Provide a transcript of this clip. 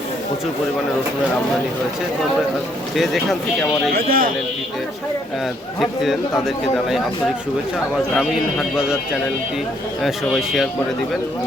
প্রচুর পরিমাণে রসুনের আমদানি হয়েছে। তো আমরা যে যেখান থেকে আমার এই চ্যানেলটিতে দেখছেন তাদেরকে জানাই আন্তরিক শুভেচ্ছা। আমার গ্রামীণ হাটবাজার চ্যানেলটি সবাই শেয়ার করে দিবেন।